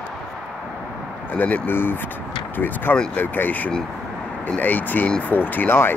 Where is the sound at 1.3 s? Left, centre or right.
Left.